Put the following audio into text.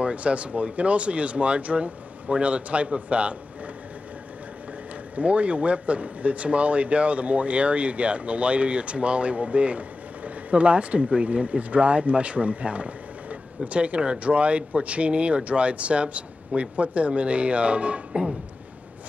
More accessible. You can also use margarine or another type of fat. The more you whip the tamale dough, the more air you get and the lighter your tamale will be. The last ingredient is dried mushroom powder. We've taken our dried porcini or dried ceps, we put them in a